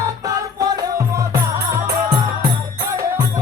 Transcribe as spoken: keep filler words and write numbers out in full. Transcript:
তারপরেও মজা।